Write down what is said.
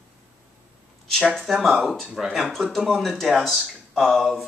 Check them out and put them on the desk of